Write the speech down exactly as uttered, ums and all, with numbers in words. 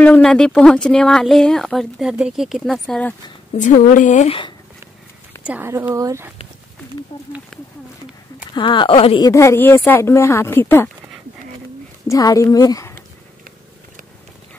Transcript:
लोग नदी पहुंचने वाले हैं और इधर देखिए कितना सारा झूड़ है चारों ओर। हाँ, और इधर ये साइड में हाथी था झाड़ी में।